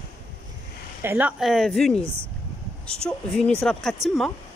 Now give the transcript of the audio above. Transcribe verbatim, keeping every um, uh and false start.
على آه فينيز. شفتوا فينيز راه بقات تما.